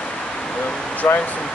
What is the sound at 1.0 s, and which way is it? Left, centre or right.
Speech, left.